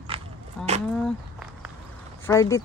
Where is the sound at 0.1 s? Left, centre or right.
Centre.